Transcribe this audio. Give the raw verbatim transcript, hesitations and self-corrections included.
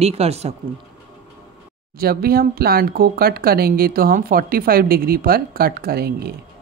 कर सकूं। जब भी हम प्लांट को कट करेंगे तो हम पैंतालीस डिग्री पर कट करेंगे।